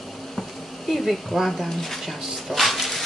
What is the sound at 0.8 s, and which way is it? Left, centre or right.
Speech, centre.